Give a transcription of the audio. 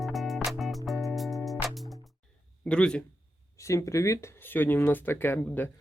Друзі, всім привіт! Сьогодні у нас таке буде.